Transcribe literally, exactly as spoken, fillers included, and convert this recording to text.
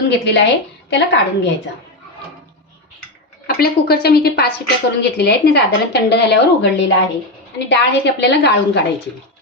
घेतलेला आहे, त्याला काढून घ्यायचा. आपल्या कुकरच्या मी इथे पाच शिट्ट्या करून घेतलेल्या आहेत आणि साधारण थंड झाल्यावर उघडलेला आहे आणि डाळ हे ते आपल्याला गाळून काढायची.